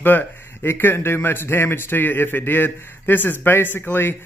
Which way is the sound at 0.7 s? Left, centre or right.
Left.